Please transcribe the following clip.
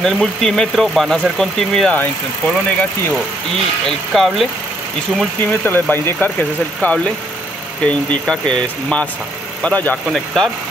En el multímetro van a hacer continuidad entre el polo negativo y el cable, y su multímetro les va a indicar que ese es el cable que indica que es masa, para ya conectar.